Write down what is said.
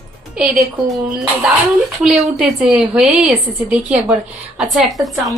এই দেখুন দারুণ ফুলে উঠেছে, হয়েই এসেছে। দেখি একবার। আচ্ছা একটা চামচ।